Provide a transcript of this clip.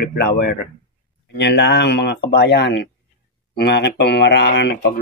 Cauliflower. Ganyan lang mga kabayan, ang aking pamamaraan ng.